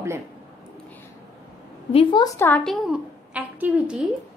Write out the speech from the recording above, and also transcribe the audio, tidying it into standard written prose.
Before starting activity,